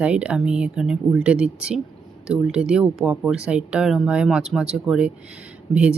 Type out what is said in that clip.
Side আমি এখানে উল্টে দিচ্ছি। তো উল্টে দিয়ে অপর সাইডটাও এরমভাবে মচমচে করে ভেজে।